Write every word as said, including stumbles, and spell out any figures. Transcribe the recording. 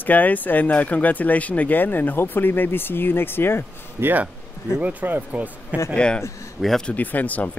Guys, and uh, congratulations again, and hopefully maybe see you next year. Yeah. We will try, of course. Yeah, we have to defend something.